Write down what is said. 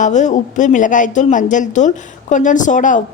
உப்பு, மிளகாய்த்தூள், மஞ்சள் தூள், கொஞ்சோண்டு சோடா உப்பு.